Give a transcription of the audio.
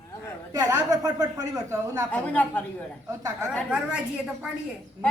પેલા આપણે ફટફટ ફરી વળતો, હવે ના. હવે ના ફરી વળાય. હવે તાકાત. હવે ફરવા જઈએ તો પડીએ.